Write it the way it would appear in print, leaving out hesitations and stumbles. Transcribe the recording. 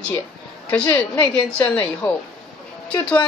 解。可是那天蒸了以后，就突然。